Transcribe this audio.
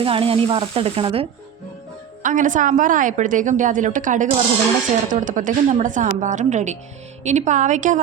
ഞാൻ ഈ വറുത്തെടുക്കണത്. അങ്ങനെ സാമ്പാറായപ്പോഴത്തേക്കും അതിലോട്ട് കടുക് വറുത്തതും കൂടെ ചേർത്ത് കൊടുത്തപ്പോഴത്തേക്കും നമ്മുടെ സാമ്പാറും റെഡി. ഇനി പാവയ്ക്ക.